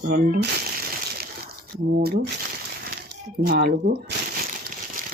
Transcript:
2, 3, 4.